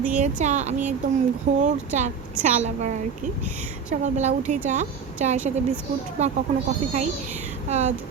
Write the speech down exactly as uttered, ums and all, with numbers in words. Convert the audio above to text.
দিয়ে চা, আমি একদম ঘোর চা চা লাভার আর কি। সকালবেলা উঠেই চা, চায়ের সাথে বিস্কুট বা কখনো কফি খাই।